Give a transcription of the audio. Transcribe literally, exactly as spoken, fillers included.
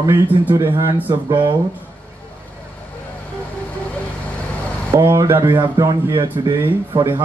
Commit into the hands of God all that we have done here today for the.